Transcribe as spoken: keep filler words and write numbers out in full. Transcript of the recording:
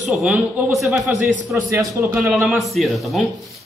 Sovando, ou você vai fazer esse processo colocando ela na masseira, tá bom?